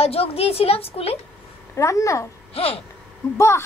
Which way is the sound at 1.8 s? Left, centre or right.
Left.